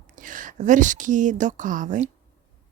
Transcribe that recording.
Вершки до кави.